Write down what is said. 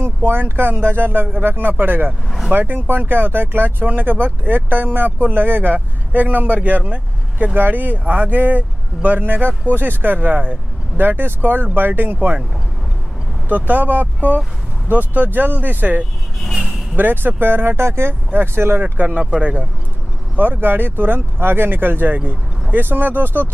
Point का अंदाज़ा रखना पड़ेगा। बाइटिंग पॉइंट क्या होता है, क्लच छोड़ने के वक्त एक टाइम में आपको लगेगा एक नंबर गियर में कि गाड़ी आगे बढ़ने का कोशिश कर रहा है, that is called biting point. तो तब आपको दोस्तों जल्दी से ब्रेक से पैर हटा के एक्सेलरेट करना पड़ेगा और गाड़ी तुरंत आगे निकल जाएगी। इसमें दोस्तों।